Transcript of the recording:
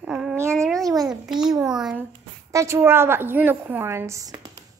Oh man, I really want to be one. Thought you were all about unicorns.